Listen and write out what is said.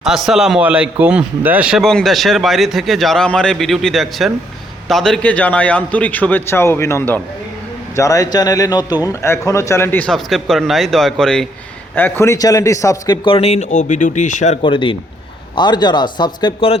আসসালামু আলাইকুম। দেশ এবং দেশের বাইরে থেকে যারা আমার এই ভিডিওটি দেখছেন তাদেরকে জানাই আন্তরিক শুভেচ্ছা ও অভিনন্দন। যারা এই চ্যানেলে নতুন, এখনও চ্যানেলটি সাবস্ক্রাইব করেন নাই, দয়া করে এখনই চ্যানেলটি সাবস্ক্রাইব করে নিন ও ভিডিওটি শেয়ার করে দিন। আর যারা সাবস্ক্রাইব করার